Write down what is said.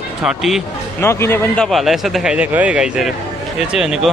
30। नकिने पनि तपाईँहरूलाई यसो देखाइदिएको है गाइजहरू। यो चाहिँ भनेको।